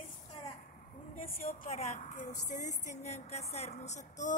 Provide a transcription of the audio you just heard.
Es para un deseo para que ustedes tengan casa hermosa. Todo.